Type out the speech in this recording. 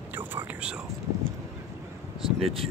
Go fuck yourself. Snitches.